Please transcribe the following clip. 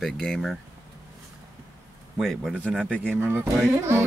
Epic Gamer. Wait, what does an Epic Gamer look like? Oh,